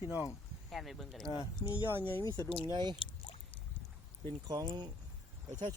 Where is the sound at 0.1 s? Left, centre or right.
Left.